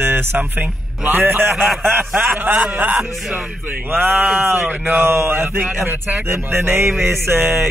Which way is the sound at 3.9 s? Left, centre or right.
Right.